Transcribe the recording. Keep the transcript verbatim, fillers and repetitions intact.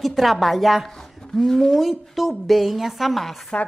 Que trabalhar muito bem essa massa.